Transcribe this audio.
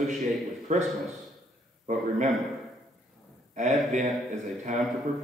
Associate with Christmas, but remember, Advent is a time to prepare.